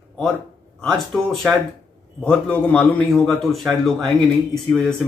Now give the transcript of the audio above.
और आज तो शायद बहुत लोगों को मालूम नहीं होगा तो शायद लोग आएंगे नहीं, इसी वजह से।